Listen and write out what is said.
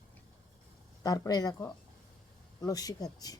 তারপরে দেখো লস্যি খাচ্ছি।